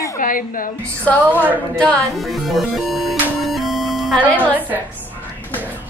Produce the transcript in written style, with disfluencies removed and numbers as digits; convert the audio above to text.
Find them. So I'm done. How they look? 6.